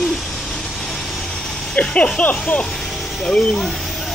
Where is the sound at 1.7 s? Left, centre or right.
Left.